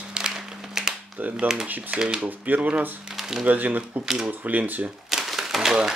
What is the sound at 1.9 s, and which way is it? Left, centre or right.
Speech, centre.